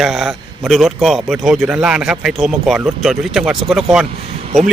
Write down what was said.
จะมาดูรถก็เบอร์โทรอยู่ด้านล่างนะครับ ให้โทรมาก่อนรถจอดอยู่ที่จังหวัดสกลนครผม